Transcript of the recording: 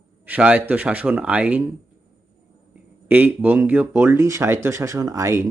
স্বায়ত্তশাসন আইন, এই বঙ্গীয় পল্লী স্বায়ত্তশাসন আইন।